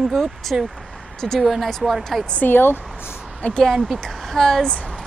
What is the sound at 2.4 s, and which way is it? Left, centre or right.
Speech, left.